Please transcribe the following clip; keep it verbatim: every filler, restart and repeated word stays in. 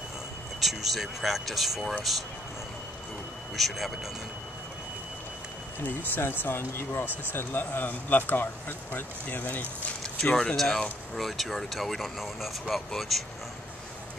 Uh, a Tuesday practice for us. Um, we should have it done then. Any sense on, you were also said um, left guard. What, what, do you have any? Too hard to tell. Really too hard to tell. We don't know enough about Butch. Um,